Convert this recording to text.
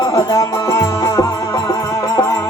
Rama.